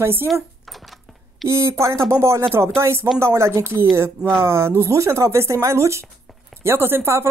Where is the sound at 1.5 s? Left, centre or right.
Right.